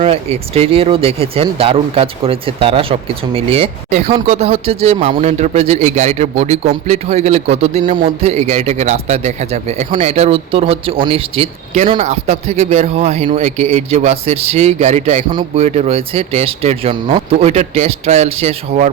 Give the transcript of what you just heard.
এক্সটেরিয়রও দেখেছেন, দারুণ কাজ করেছে তারা সবকিছু মিলিয়ে। এখন কথা হচ্ছে যে মামুন এন্টারপ্রাইজের এই গাড়িটার বডি কমপ্লিট হয়ে গেলে কতদিনের মধ্যে এই গাড়িটাকে রাস্তায় দেখা যাবে? এখন এটার উত্তর হচ্ছে অনিশ্চিত, কেননা আফতাব থেকে বের হওয়া হিনো AK8J বাসের সেই গাড়িটা এখনো বুয়েটে রয়েছে টেস্টের জন্য। তো ওইটা টেস্ট ট্রায়াল শেষ হওয়ার